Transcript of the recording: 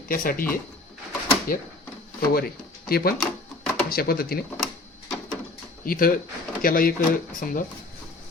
त्यासाठी हे एक कवर आहे. ते पण अशा पद्धतीने इथं त्याला एक समजा.